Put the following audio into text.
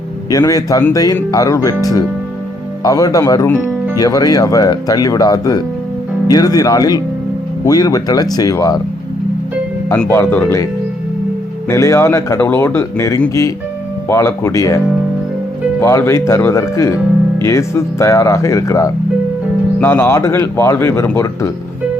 எனவே தந்தையின் அருள் பெற்று அவரிடம் வரும் எவரையும் அவர் தள்ளிவிடாது இறுதி நாளில் உயிர் பெற்றலச் செய்வார். அன்பார்ந்தவர்களே, நிலையான கடவுளோடு நெருங்கி வாழக்கூடிய வாழ்வை தருவதற்கு இயேசு தயாராக இருக்கிறார். நான் ஆடுகள் வாழ்வை பெறும் பொருட்டு.